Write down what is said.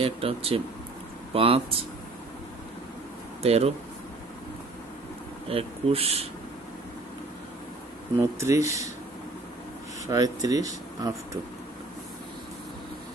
একটা হচ্ছে 5, 13, 21, 29, 37, up to.